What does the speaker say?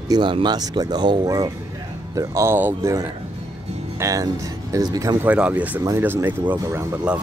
Elon Musk, like the whole world. They're all doing it. And it has become quite obvious that money doesn't make the world go round, but love